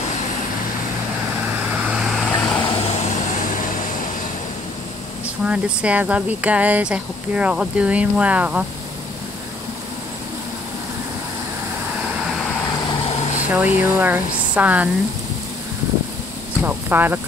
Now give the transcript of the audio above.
Just wanted to say I love you guys. I hope you're all doing well. Show you our sun. It's about 5 o'clock.